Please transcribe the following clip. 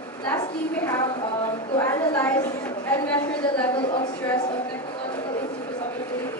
Lastly, we have to analyze and measure the level of stress of Technological Institutes of the Philippines.